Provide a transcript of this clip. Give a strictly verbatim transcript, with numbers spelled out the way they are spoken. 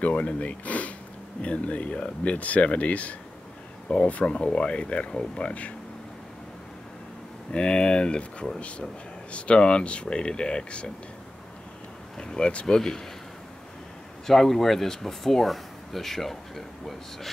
Going in the in the uh, mid seventies, all from Hawaii, that whole bunch. And of course the Stones, Rated X, and and Let's Boogie. So I would wear this before the show. It was uh,